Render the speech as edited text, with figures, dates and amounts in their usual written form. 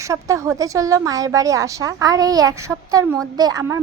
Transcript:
সপ্তাহ হতে চললো মায়ের বাড়ি আসা, আর এই এক সপ্তাহের মধ্যে আমার।